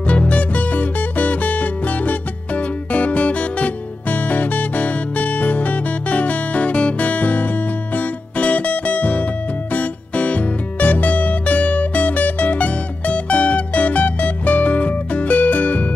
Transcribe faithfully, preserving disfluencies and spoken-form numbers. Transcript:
(no speech)